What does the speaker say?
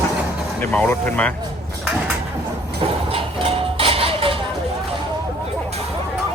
ได้เหมารถเพิ่นมา